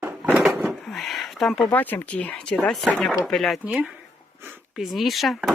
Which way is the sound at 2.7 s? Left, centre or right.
Centre.